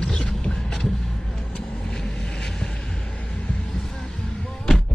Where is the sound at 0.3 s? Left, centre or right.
Centre.